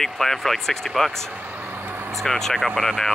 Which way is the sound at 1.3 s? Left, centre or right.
Right.